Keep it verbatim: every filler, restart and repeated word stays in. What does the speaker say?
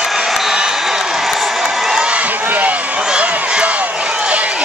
Kick out to the right side.